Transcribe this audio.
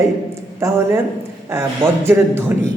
তাহলে বজ্রের ধ্বনি।